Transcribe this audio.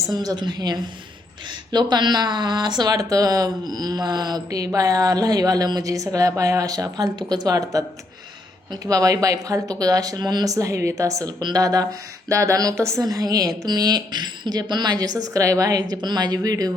समजत नाही आहे. लोकांना असं वाटतं की बाया लाईव्ह आलं म्हणजे सगळ्या बाया अशा फालतूकच वाटतात, की बाबा ही बाई फालतूकच असेल म्हणूनच लाईव्ह येत असेल. पण दादानो तसं नाही आहे. तुम्ही जे पण माझे सबस्क्राईब आहे, जे पण माझे व्हिडिओ.